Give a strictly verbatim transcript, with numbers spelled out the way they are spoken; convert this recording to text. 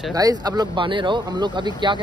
Guys आप लोग बने रहो, हम लोग अभी क्या।